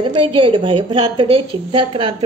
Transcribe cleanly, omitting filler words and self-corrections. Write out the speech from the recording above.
జనమేజయుడు భయభ్రాంతుడే చింతాక్రాంతుడే.